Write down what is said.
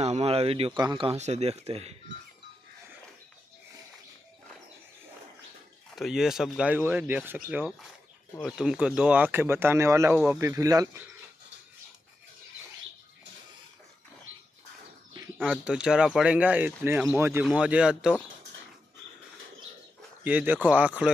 हमारा वीडियो कहाँ कहाँ से देखते हैं। तो ये सब गाय हुए देख सकते हो। और तुमको दो आंखें बताने वाला हूँ अभी फ़िलहाल। आज तो चरा पड़ेगा, इतने मौज मौज है आज तो। ये देखो आखड़ो।